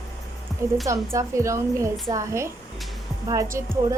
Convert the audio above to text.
इथे चमचा फिरवून घ्यायचा आहे. भाजीत थोडं.